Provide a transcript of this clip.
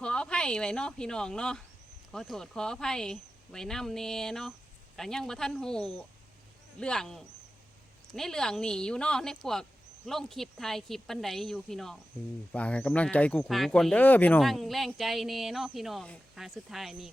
ขออภัยไว้เนาะพี่น้องเนาะ ขอโทษขออภัยไว้นำแน่เนาะก็ยังบ่ทันฮู้ เรื่อง ในเรื่องนี้อยู่เนาะในพวกลงคลิปถ่ายคลิปปันใดอยู่พี่น้อง ฝากให้กำลังใจกูขู่ก่อนเด้อพี่น้อง กำลังแรงใจแน่เนาะพี่น้องค่ะสุดท้ายนี้